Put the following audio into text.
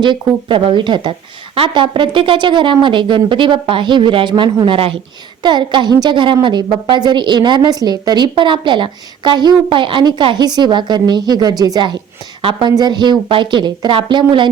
खूप प्रभावी ठरतात. आता प्रत्येकाच्या घरामध्ये गणपती बाप्पा हे विराजमान होणार आहे, तर काहींच्या घरामध्ये बाप्पा जरी येणार नसले तरी पण आपल्याला काही उपाय आणि काही सेवा करणे हे गरजेचं आहे. आपण जर हे उपाय केले तर आपल्या मुलांची